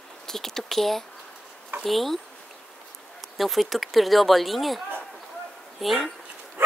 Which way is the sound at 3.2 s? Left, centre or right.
Centre.